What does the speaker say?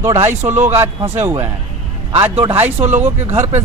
200-250 लोग आज फंसे हुए हैं। आज 200-250 लोगों के घर पे।